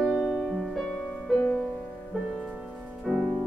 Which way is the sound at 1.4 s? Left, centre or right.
Centre.